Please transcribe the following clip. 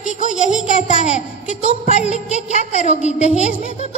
को यही कहता है कि तुम पढ़ लिख के क्या करोगी, दहेज में तो।